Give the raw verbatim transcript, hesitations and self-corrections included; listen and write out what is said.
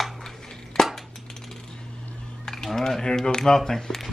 All right, here goes nothing.